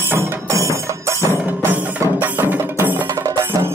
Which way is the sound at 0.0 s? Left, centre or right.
Right.